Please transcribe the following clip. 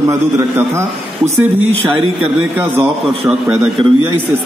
महदूद रखता था, उसे भी शायरी करने का ज़ौक़ और शौक़ पैदा कर दिया इस।